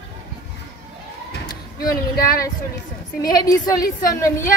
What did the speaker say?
Jooni mi ndaaray solution. Si mi heɓii solution no mi.